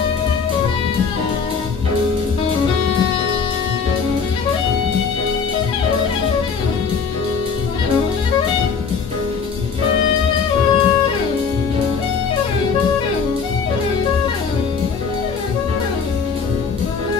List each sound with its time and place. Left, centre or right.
7.9 s music: left
9.8 s music: left
12.4 s music: left